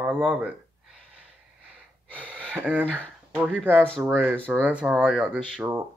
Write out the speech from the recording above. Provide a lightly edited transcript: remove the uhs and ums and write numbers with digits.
I love it. And, well, he passed away, so that's how I got this shirt.